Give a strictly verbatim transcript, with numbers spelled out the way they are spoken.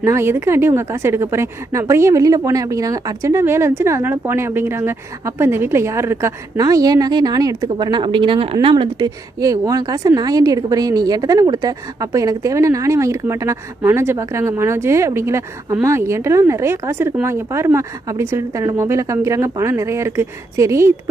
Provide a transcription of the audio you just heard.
நான் எதுக்காண்டி உங்கள் காசு எடுக்க போகிறேன், நான் அப்புறம் ஏன் வெளியில் போனேன் அப்படிங்கிறாங்க. அர்ஜென்ட்டாக வேலை இருந்துச்சு நான் அதனால போனேன் அப்படிங்கிறாங்க. அப்போ இந்த வீட்டில் யார் இருக்கா, நான் ஏன் நகையை நானே எடுத்துக்க போகிறேன்னா அப்படிங்கிறாங்க. அண்ணாமலை வந்துட்டு, ஏய் உன் காசை நான் ஏன்டி எடுக்க போகிறேன், நீ என்கிட்ட தானே கொடுத்த, அப்போ எனக்கு தேவைன்னா நானே வாங்கியிருக்க மாட்டேனா. மனோஜை பார்க்குறாங்க. மனோஜ் அப்படிங்கிற, அம்மா என்கிட்டலாம் நிறைய காசு இருக்குமா, இங்கே பாருமா அப்படின்னு சொல்லிட்டு தன்னோட மொபைலை காமிக்கிறாங்க. பணம் நிறையா இருக்குது. சரி.